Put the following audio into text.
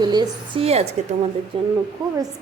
চলে এসেছি আজকে তোমাদের জন্য খুব।